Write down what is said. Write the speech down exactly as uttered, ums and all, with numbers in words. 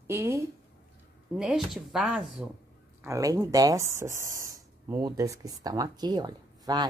E neste vaso, além dessas mudas que estão aqui, olha, várias.